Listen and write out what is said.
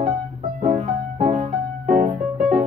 (no speech)